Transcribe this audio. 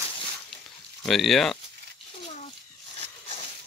But yeah.